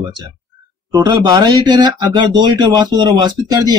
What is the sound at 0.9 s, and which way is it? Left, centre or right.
Speech, centre.